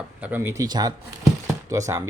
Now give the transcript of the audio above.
แล้วก็มีที่ชาร์จ ตัว 3B